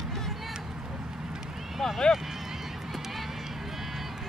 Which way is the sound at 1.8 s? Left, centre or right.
Centre.